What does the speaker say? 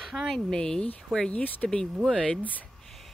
Behind me, where it used to be woods,